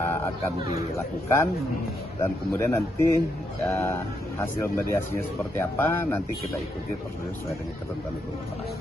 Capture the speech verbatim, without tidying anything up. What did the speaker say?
Akan dilakukan dan kemudian nanti ya, hasil mediasinya seperti apa nanti kita ikuti prosedur sesuai dengan ketentuan hukum.